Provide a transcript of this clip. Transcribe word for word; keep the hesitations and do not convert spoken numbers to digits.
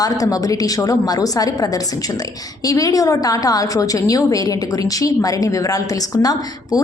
భారత మొబిలిటీ షోలో మరోసారి ప్రదర్శించింది. ఈ వీడియోలో టాటా ఆల్ట్రోజ్ న్యూ వేరియంట్ గురించి మరిన్ని వివరాలు తెలుసుకుందాం.